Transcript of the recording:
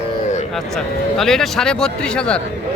আচ্ছা, তাহলে এটা 32,500।